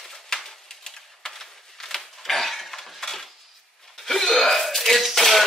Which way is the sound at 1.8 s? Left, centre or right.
Centre.